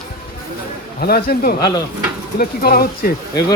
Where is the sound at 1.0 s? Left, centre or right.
Left.